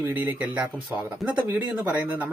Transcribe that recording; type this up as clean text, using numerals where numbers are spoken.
വീഡിയോയിലേക്ക് എല്ലാവർക്കും സ്വാഗതം. ഇന്നത്തെ വീഡിയോ എന്ന് പറയുന്നത് നമ്മുടെ